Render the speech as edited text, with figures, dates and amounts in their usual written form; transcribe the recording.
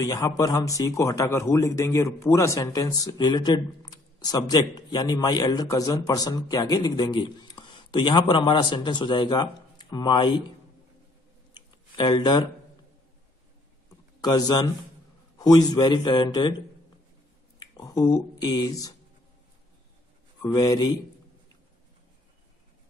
यहाँ पर हम सी को हटाकर हु लिख देंगे और पूरा sentence related subject यानी my elder cousin person के आगे लिख देंगे। तो यहाँ पर हमारा सेंटेंस हो जाएगा my elder cousin who is very talented, who is very